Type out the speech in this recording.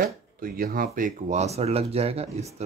तो यहाँ पे एक वाशर लग जाएगा इस तरह।